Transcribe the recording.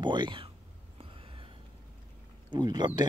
Boy. We love that.